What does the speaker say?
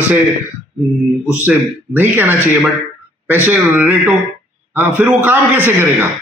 से उससे नहीं कहना चाहिए, बट पैसे रेटो, हाँ, फिर वो काम कैसे करेगा?